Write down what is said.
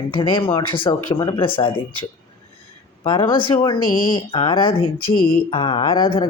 వెంటనే మోక్ష సౌఖ్యమును ప్రసాదించు. పరమశివుణ్ణి ఆరాధించి ఆ ఆరాధన.